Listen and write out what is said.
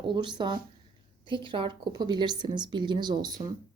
Olursa tekrar kopabilirsiniz, bilginiz olsun.